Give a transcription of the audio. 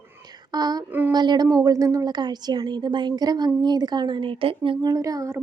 ആ മലയുടെ മുകളിൽ നിന്നുള്ള കാഴ്ചയാണ് ഇത്. ഭയങ്കര ഭംഗിയാണ് ഇത് കാണാനായിട്ട്. ഞങ്ങളൊരു 6.